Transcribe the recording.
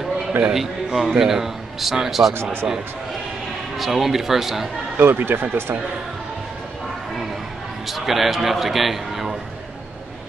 Yeah. The Heat. I mean, Sonics. Bucks and the Sonics. Yeah. So it won't be the first time. Will it be different this time? I don't know. You just gotta ask me after the game, you know.